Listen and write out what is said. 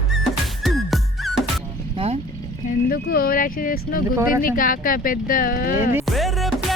ఆ? ఎందుకు over action చేస్తున్నావు? గుద్దింది కాక పెద్ద. ఏంది?